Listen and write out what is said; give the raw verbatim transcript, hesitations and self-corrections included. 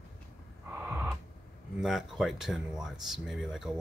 Not quite ten watts, maybe like a